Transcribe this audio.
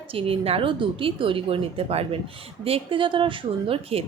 চিনির নাড়ু দুটি তৈরি করে নিতে পারবেন। দেখতে যতটা সুন্দর, খেতে।